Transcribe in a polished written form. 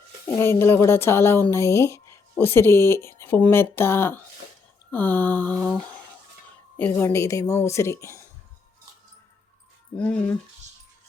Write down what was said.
ఇంకా ఇందులో కూడా చాలా ఉన్నాయి. ఉసిరి, ఉమ్మెత్త, ఇదిగోండి ఇదేమో ఉసిరి.